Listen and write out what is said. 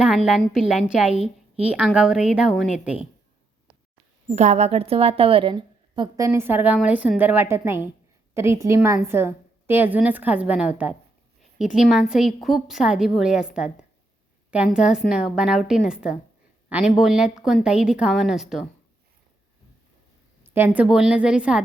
लहान लहान पिल्लांची आई ही अंगावरही धावून येते. गावाकडचं वातावरण फक्त निसर्गामुळे सुंदर वाटत नाही, तर इथली माणसं ते अजूनच खास बनवतात. इथली माणसं ही खूप साधीभोळी असतात. त्यांचं हसणं बनावटी नसतं आणि बोलण्यात कोणताही दिखावा नसतो. त्यांचं बोलणं जरी साधं.